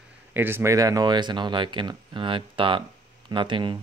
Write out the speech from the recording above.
It just made that noise, and I was like, and I thought nothing.